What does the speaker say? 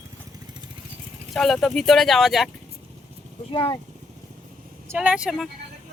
চলো তো ভিতরে যাওয়া যাক। চলে আসো মা।